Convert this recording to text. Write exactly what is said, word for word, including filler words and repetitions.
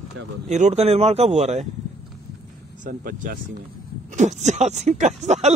क्या बोल ये रोड का निर्माण कब हुआ रहा है? सन पचासी में। पचासी का साल।